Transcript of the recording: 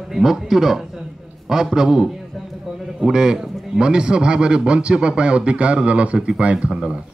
ମୁକ୍ତିର, ଓ ପ୍ରଭୁ, ଗୋଟେ ମଣିଷ ଭାବରେ ବଞ୍ଚିବା ପାଇଁ ଅଧିକାର ଦେଲ, ସେଥିପାଇଁ ଧନ୍ୟବାଦ।